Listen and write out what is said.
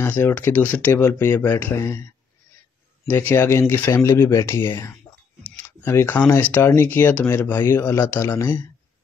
यहाँ से उठ के दूसरे टेबल पे ये बैठ रहे हैं। देखिए आगे इनकी फैमिली भी बैठी है। अभी खाना स्टार्ट नहीं किया तो मेरे भाई अल्लाह ताला ने।